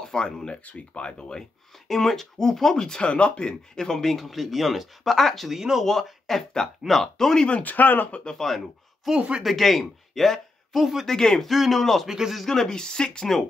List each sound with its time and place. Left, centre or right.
0.0 s speech: centre
0.7 s speech: left
1.9 s speech: centre
5.5 s speech: centre
5.9 s speech: centre
7.6 s speech: left
8.2 s speech: centre
8.5 s speech: centre
10.8 s speech: centre
11.1 s speech: centre
11.4 s speech: centre
11.8 s speech: centre
12.1 s speech: centre
12.4 s speech: centre